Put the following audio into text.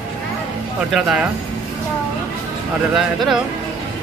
Order tayo? No. Order tayo. Ito na oh.